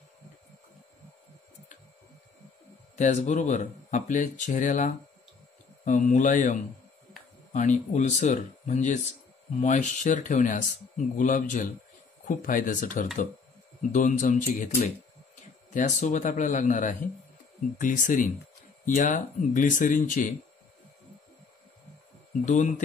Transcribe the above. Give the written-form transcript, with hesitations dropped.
त्याचबरोबर आपल्या चेहऱ्याला मुलायम आणि ओलसर म्हणजेच मॉइश्चर ठेवण्यास गुलाबजल खूप फायद्याचं ठरतं. 2 चमचे घेतले. त्याचसोबत आपल्याला लागणार आहे ग्लिसरीन. या ग्लिसरीनचे 2 ते